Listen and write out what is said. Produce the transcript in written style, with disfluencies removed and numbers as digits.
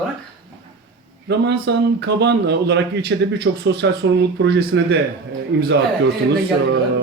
Ramazan Kaban olarak ilçede birçok sosyal sorumluluk projesine de imza atıyorsunuz. Elimden geldiği kadar.